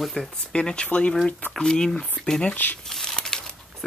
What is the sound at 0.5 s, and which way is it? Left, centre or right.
Speech, centre.